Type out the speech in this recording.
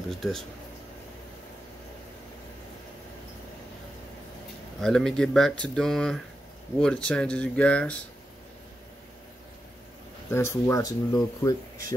Is this one. All right, let me get back to doing water changes, you guys. Thanks for watching a little quick.